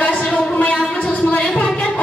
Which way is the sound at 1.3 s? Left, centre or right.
Left.